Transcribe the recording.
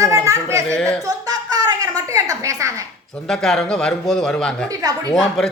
சொந்தக்காரங்க மட்டும் என்கிட்ட பேசாத. சொந்தக்காரங்க வரும்போது வருவாங்க. உன்.